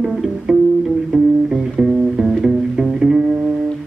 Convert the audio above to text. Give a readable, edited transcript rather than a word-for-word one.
(no speech)